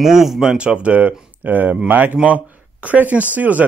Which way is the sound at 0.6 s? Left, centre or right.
Right.